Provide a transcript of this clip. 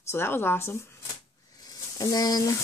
So that was awesome. And then